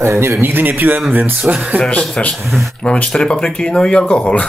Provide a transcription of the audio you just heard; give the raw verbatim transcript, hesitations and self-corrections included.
Nie wiem, nigdy nie piłem, więc... Też, też nie. Mamy cztery papryki, no i alkohol.